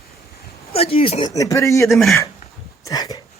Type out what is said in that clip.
Надіюсь, не переїде мене. Так.